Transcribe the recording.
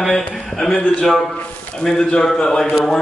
I made the joke that like there weren't.